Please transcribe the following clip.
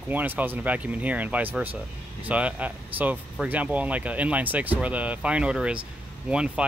One is causing a vacuum in here and vice versa. So for example, on like an inline six where the firing order is 1, 5,